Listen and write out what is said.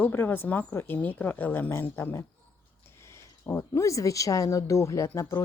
Добрива з макро- і мікроелементами. От. Ну і, звичайно, догляд на.